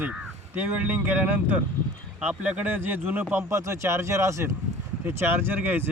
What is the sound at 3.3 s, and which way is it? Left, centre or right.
Speech, right.